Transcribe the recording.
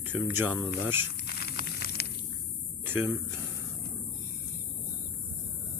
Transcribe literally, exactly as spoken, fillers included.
Tüm canlılar, tüm.